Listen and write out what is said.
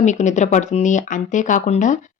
మీకు నిద్ర పడుతుంది. అంతేకాకుండా.